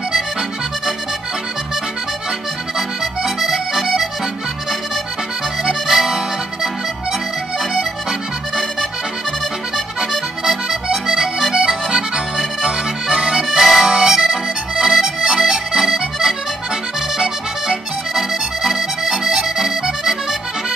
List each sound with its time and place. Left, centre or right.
3.0 s accordion: centre
5.6 s accordion: centre
9.9 s accordion: centre
14.1 s accordion: centre
15.8 s accordion: centre